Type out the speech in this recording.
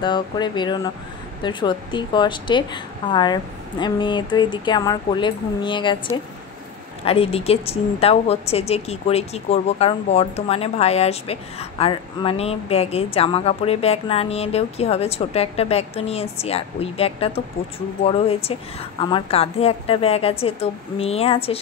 দাওয়া করে বেরোনো তো সত্যি কষ্টের। আর মেয়ে তো এদিকে আমার কোলে ঘুমিয়ে গেছে, আর এদিকে চিন্তাও হচ্ছে যে কি করে কি করব, কারণ বর্ধমানে ভাই আসবে। আর মানে ব্যাগে জামা কাপড়ের ব্যাগ না নিয়ে এলেও কী হবে, ছোটো একটা ব্যাগ তো নিয়ে এসেছি, আর ওই ব্যাগটা তো প্রচুর বড় হয়েছে। আমার কাঁধে একটা ব্যাগ আছে, তো মেয়ে আছে।